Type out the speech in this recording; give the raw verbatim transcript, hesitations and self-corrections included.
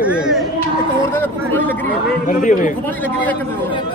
एक और दे, भुख बड़ी लग रही है, भुख बड़ी लग रही है। एक।